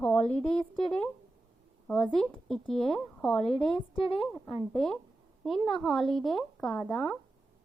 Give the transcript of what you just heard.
Holiday yesterday? Wasn't it a holiday yesterday? అంటే నిన్న holiday కాదా?